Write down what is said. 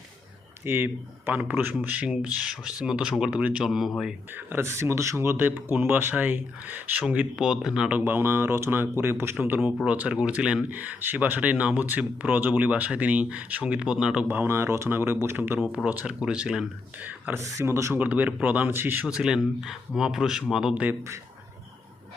এই প্রাণপুরুষ শ্রীমন্ত শঙ্করদেবের জন্ম হয়। আর শ্রীমন্ত শঙ্করদেব কোন ভাষায় সঙ্গীত পদ, নাটক, ভাবনা রচনা করে বৈষ্ণব ধর্ম প্রচার করেছিলেন? সে ভাষাটির নাম হচ্ছে ব্রজবুলি ভাষায় তিনি সঙ্গীত পদ, নাটক, ভাবনা রচনা করে বৈষ্ণব ধর্ম প্রচার করেছিলেন। আর শ্রীমন্ত শঙ্করদেবের প্রধান শিষ্য ছিলেন মহাপুরুষ মাধবদেব।